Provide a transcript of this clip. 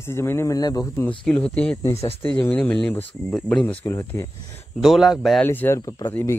ऐसी ज़मीनें मिलना बहुत मुश्किल होती है, इतनी सस्ती ज़मीनें मिलनी बड़ी मुश्किल होती है। 2,42,000 रुपये प्रति।